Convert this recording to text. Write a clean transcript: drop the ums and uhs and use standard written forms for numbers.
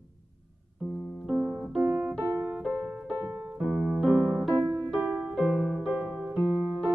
(no speech)